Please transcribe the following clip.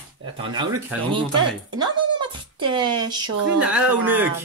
Attends, نعاونك. يعني انت non non non، ما تختش. خليني نعاونك.